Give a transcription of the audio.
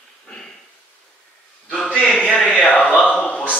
Do te mjere je Allahov.